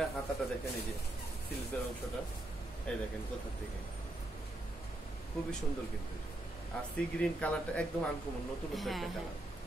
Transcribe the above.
হাতাটা দেখেন, এই যে স্লিভের অংশটা, এই দেখেন কোথা থেকে, খুবই সুন্দর কিন্তু। আর সি গ্রিন কালারটা একদম আনকমন, নতুন একটা কালার।